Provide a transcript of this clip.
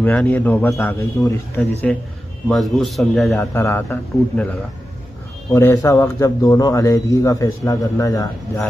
दरमियान ये नौबत आ गई कि वो रिश्ता जिसे मजबूत समझा जाता रहा था टूटने लगा। और ऐसा वक्त जब दोनों अलहदगी का फ़ैसला करना जा।